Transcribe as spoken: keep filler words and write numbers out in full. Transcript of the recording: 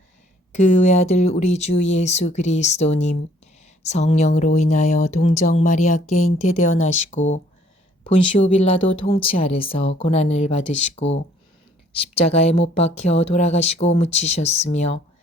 그 외아들 우리 주 예수 그리스도님, 성령으로 인하여 동정 마리아께 잉태되어 나시고 본시오 빌라도 통치 아래서 고난을 받으시고 십자가에 못 박혀 돌아가시고 묻히셨으며.